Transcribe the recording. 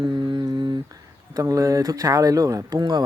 ต้องเลยทุกเช้าเลยลูกนะปุ้งก็